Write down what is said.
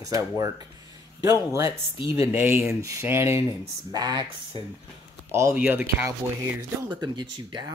At work. Don't let Stephen A. and Shannon and Max and all the other Cowboy haters, don't let them get you down.